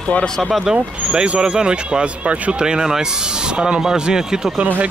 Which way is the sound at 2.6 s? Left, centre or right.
Centre.